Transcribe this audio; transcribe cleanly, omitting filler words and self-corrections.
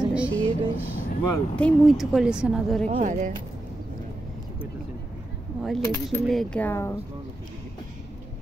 Antigas. Tem muito colecionador aqui. Olha. Olha que legal.